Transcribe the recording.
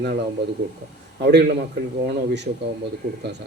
പെരുന്നാളാകുമ്പോൾ അത് കൊടുക്കുക. അവിടെയുള്ള മക്കൾക്ക് ഓണോ വിഷുവൊക്കെ ആകുമ്പോൾ അത് കൊടുക്കാൻ സാധിക്കും.